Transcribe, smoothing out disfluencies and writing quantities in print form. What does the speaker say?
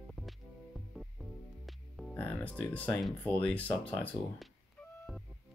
And let's do the same for the subtitle.